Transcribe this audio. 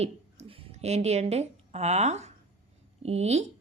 ఏంటి అంటే ఆ, ఈ.